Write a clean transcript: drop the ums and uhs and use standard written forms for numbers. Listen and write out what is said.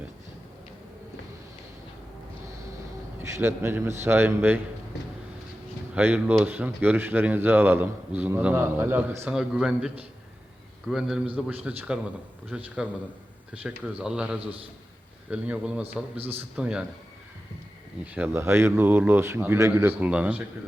İşletmecimiz Saim Bey, hayırlı olsun. Görüşlerinizi alalım. Uzun zaman oldu. Vallahi Ali abi sana güvendik. Güvenlerimizi de boşuna çıkarmadın. Boşa çıkarmadın. Teşekkür ederiz. Allah razı olsun. Eline koluna sağlık. Bizi ısıttın yani. İnşallah hayırlı uğurlu olsun. Güle güle Allah razı olsun. kullanın. Teşekkür ederim.